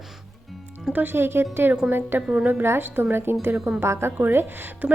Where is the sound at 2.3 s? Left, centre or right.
Centre.